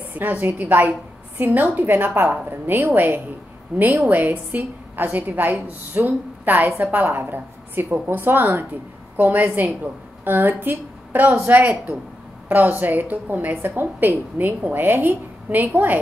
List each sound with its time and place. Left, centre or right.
0.1 s a woman's voice: right